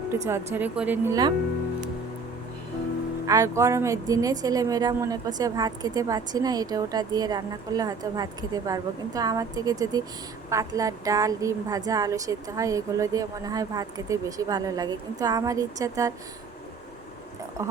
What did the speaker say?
একটু ঝরঝরে করে নিলাম। আর গরমের দিনে ছেলেমেয়েরা মনে করছে ভাত খেতে পারছি না, এটা ওটা দিয়ে রান্না করলে হয়তো ভাত খেতে পারবো, কিন্তু আমার থেকে যদি পাতলা ডাল, ডিম ভাজা, আলু সেদ্ধ হয়, এগুলো দিয়ে মনে হয় ভাত খেতে বেশি ভালো লাগে। কিন্তু আমার ইচ্ছা তার।